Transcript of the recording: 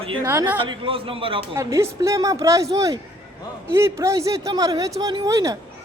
ના, ના. ખાલી ક્લોઝ નંબર આપો. આ ડિસ્પ્લેમાં પ્રાઇસ હોય એ પ્રાઇસે જ તમારે વેચવાની હોય ને.